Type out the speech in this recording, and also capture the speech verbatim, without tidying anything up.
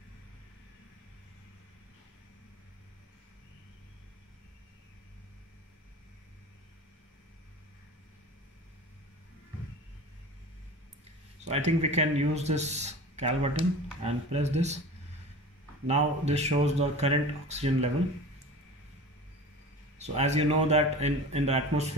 So I think we can use this cal button and press this. Now this shows the current oxygen level. So as you know that in, in the atmosphere,